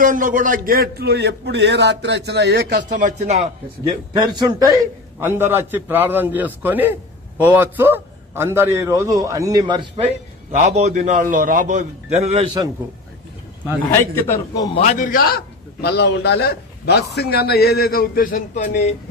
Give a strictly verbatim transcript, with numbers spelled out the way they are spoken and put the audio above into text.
లో కూడా గేట్లు ఎప్పుడు ఏ రాత్రి వచ్చినా, ఏ కష్టం వచ్చినా గే- తెరిచి ఉంటాయి. అందరు వచ్చి ప్రార్థన చేసుకొని పోవచ్చు. అందరు ఈ రోజు అన్ని మర్చిపోయి రాబో దినాల్లో రాబో జనరేషన్ కు ఐక్యతకు మాదిరిగా మళ్ళా ఉండాలి. భగత్ సింగ్ అన్న ఏదైతే ఉద్దేశంతో.